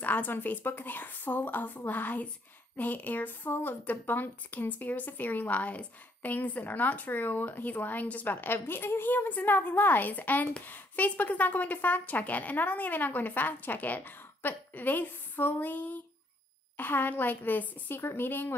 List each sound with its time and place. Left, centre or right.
0.0 s a woman's voice: left